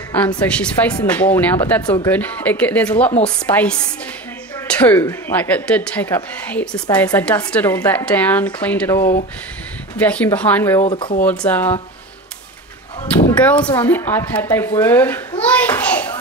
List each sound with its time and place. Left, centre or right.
0.4 s speech: centre
10.8 s speech: left
11.2 s speech: centre
13.4 s speech: centre
15.4 s bouncing: centre